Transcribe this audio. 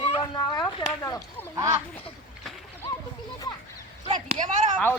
ના આવે હો પેલો દડો. હા. ધીરે મારો. આવો.